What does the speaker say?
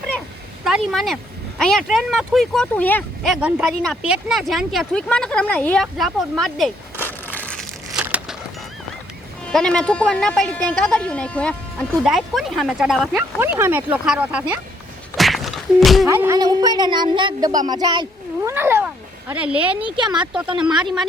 રે તારી માને અહીંયા ટ્રેનમાં થૂઈકો તું હે? એ ગંધારીના પેટના જ્યાં ત્યાં થૂઈકમાં નકર હમણાં એક ઝાપોટ માર દે. તને મેં થૂકવાનું ના પાડી ત્યાં કાગળિયું નાખ્યું હે? અને તું દાંત કોની સામે ચડાવસ હે? કોની સામે એટલો ખારો થાસ હે? હાલ આને ઉપાડે ને આમ નાખ ડબ્બામાં, જા હાલ. હું ના લેવાનું. અરે લે ની કેમ, આજ તો તને મારી મારી.